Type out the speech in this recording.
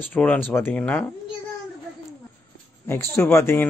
Students பார்த்தீங்கன்னா. Next பார்த்தீங்கன்னா.